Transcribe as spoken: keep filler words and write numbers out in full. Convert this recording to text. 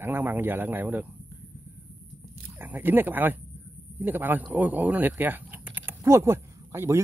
Đặng nó ăn giờ lần này mới được. Dính này các bạn ơi. Dính này các bạn ơi. Ôi ôi nó liệt kìa. Ui ui, cái gì bự.